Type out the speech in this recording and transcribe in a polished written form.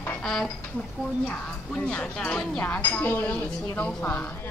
唔係官也。官也街。官也街嘅魚翅撈飯。